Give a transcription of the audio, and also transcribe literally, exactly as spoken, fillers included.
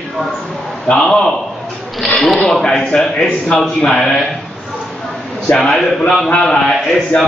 然后如果改成 S 靠进来呢，想来的不让他来，S 要。